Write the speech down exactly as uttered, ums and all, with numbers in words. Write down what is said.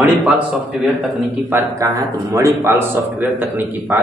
Manipal software तकनीकी park कहाँ है? तो मणिपाल सॉफ्टवेयर तकनीकी पार्क।